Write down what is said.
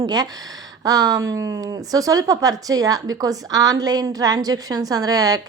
So ಸ್ವಲ್ಪ ಪರಿಚಯ, because online transactions ಅಂದರೆ.